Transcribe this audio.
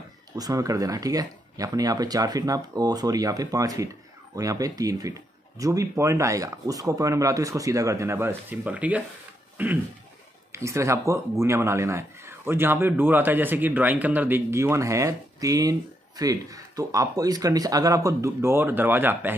उसमें भी कर देना, ठीक है। अपने यहाँ पे 4 फीट नाप, ओ सॉरी यहाँ पे 5 फीट और यहाँ पे 3 फीट, जो भी पॉइंट आएगा उसको पॉइंट मिलाते हो इसको सीधा कर देना है, बस सिंपल, ठीक है। इस तरह से आपको गुनिया बना लेना है। और जहाँ पे डोर आता है, जैसे कि ड्राइंग के अंदर गिवन है 3 फीट, तो आपको इस कंडीशन, अगर आपको डोर दरवाज़ा पहले।